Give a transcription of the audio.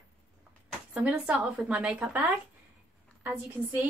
So I'm going to start off with my makeup bag. As you can see,